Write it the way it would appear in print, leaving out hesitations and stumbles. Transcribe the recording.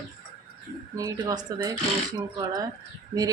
నీట్గా వస్తుంది ఫినిషింగ్ కూడా. మీరు.